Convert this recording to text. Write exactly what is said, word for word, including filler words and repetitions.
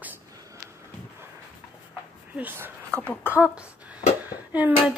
Just a couple cups and my